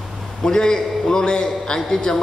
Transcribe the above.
मुझे उन्होंने anti chamber.